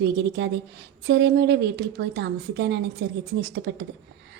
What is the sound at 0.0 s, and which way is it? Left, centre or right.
A woman's voice, right.